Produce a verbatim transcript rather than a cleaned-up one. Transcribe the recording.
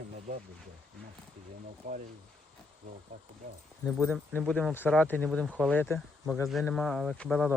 Не добре, де. Вона на парі золота кобила. Не будемо не будемо обсирати, не будемо хвалити, бо газди нема, але кобила добра.